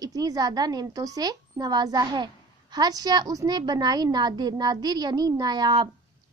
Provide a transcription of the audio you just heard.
इतनी ज़्यादा नेमतों से नवाजा है। हर शय उसने बनाई नादिर, नादिर यानी नायाब।